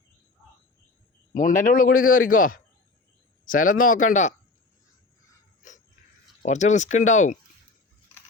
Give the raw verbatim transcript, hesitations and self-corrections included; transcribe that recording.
മുണ്ടന്റെ ഉള്ളിൽ കൂടി കയറിക്കോ, സ്ഥലം നോക്കണ്ട, കുറച്ച് റിസ്ക് ഉണ്ടാവും.